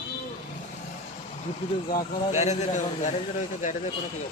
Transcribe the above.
জিপিতে যা করার গ্যারেজে রয়েছে, গ্যারেজে কোনো।